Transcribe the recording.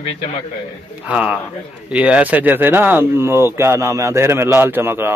भी चमक रहे हैं। हाँ, ये ऐसे जैसे ना वो क्या नाम है, अंधेरे में लाल चमक रहा।